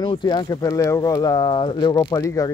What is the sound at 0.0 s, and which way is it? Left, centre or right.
Speech, centre.